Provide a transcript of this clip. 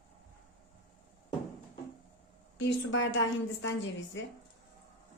1 su bardağı hindistan cevizi.